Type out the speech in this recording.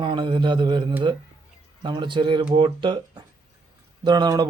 ആണ് ഇതിന്റെ അകത്ത് വരുന്നത്. നമ്മുടെ ചെറിയൊരു ബോട്ട്, ഇതാണ് നമ്മുടെ.